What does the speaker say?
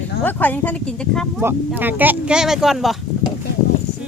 โอ้ยข่อยยังทันได้กินจะค่ำ บ่หาแกะไว้ก่อนบ่